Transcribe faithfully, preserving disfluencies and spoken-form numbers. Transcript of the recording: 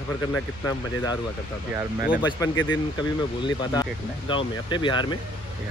सफर करना कितना मजेदार हुआ करता था यार। मैंने वो बचपन के दिन कभी मैं भूल नहीं पाता। गाँव में, अपने बिहार में।